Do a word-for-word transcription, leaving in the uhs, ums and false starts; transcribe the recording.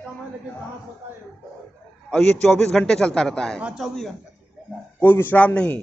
कम है, लेकिन कहाँ से होता है। और ये चौबीस घंटे चलता रहता है? हाँ, चौबीस घंटे। कोई विश्राम नहीं।